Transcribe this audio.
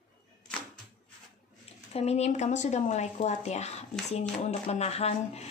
Feminim, kamu sudah mulai kuat ya di sini untuk menahan.